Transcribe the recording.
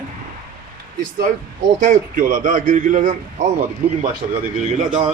İstavrit oltayla tutuyorlar. Daha gırgırlardan almadık. Bugün başladık hadi gırgırlar. Daha